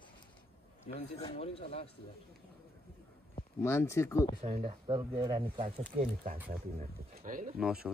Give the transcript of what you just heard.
मान्छे त मरिन्छ होला जस्तो। मान्छेको तर गेडा निकाल्छ, के निकाल्छ तिनीहरूको? नसो।